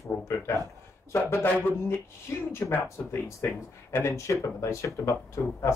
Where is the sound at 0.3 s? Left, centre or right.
Left.